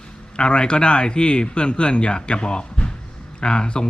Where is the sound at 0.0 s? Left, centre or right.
Left.